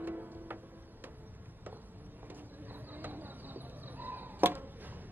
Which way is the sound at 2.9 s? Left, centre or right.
Right.